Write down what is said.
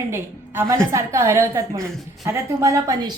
आम्हाला सारखं हरवतात म्हणून आता तुम्हाला पनिश.